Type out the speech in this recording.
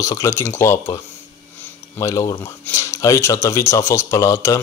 O să o clătim cu apă mai la urmă. Aici tăvița a fost spălată.